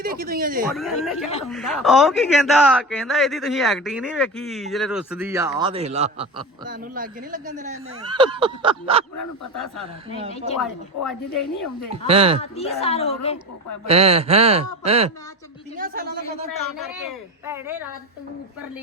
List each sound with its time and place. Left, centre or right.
0.0 s speech: right
0.7 s speech: centre
11.0 s speech: centre
12.0 s speech: centre
12.4 s a woman's voice: centre
13.8 s speech: centre
16.9 s speech: centre